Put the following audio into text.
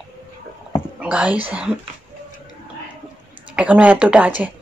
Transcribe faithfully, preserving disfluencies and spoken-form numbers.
Guys, এখনো এতটা আছে।